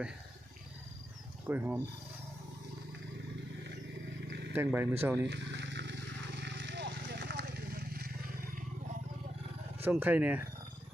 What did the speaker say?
กล้วยหอม แต่งใบมื้อเช้านี้ ส่งไข่แน่